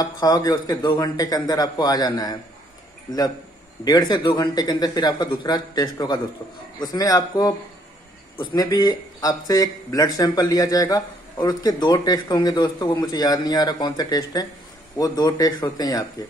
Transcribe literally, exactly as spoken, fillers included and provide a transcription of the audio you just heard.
आप खाओगे उसके दो घंटे के अंदर आपको आ जाना है, मतलब डेढ़ से दो घंटे के अंदर फिर आपका दूसरा टेस्ट होगा दोस्तों। उसमें आपको उसमें भी आपसे एक ब्लड सैंपल लिया जाएगा और उसके दो टेस्ट होंगे दोस्तों, वो मुझे याद नहीं आ रहा कौन से टेस्ट हैं, वो दो टेस्ट होते हैं आपके।